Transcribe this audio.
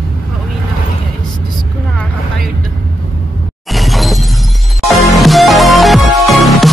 Pauwi na kami, guys. Diyos ko, nakaka-tired.